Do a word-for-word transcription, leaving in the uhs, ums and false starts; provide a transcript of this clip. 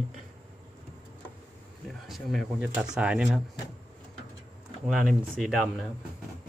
เดี๋ยวช่างแมวคงจะตัดสายนี่นะครับ ข้างล่างนี่เป็นสีดำนะครับ